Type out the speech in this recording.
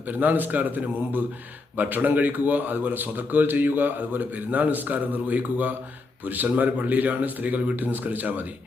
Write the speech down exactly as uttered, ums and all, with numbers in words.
പെരുന്നാൾ നിസ്കാരത്തിന് മുമ്പ് ഭക്ഷണം കഴിക്കുക, അതുപോലെ സ്വതക്കുകൾ ചെയ്യുക, അതുപോലെ പെരുന്നാൾ നിസ്കാരം നിർവഹിക്കുക. പുരുഷന്മാർ പള്ളിയിലാണ്, സ്ത്രീകൾ വീട്ടിൽ നിസ്കരിച്ചാൽ മതി.